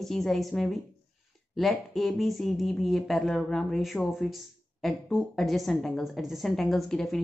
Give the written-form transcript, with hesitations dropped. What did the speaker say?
चीज़ है इसमें भी। Let ABCD be a parallelogram, ratio of its two adjacent angles. Adjacent angles की definition.